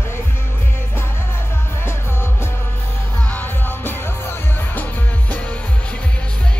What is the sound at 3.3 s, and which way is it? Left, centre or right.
Music, left.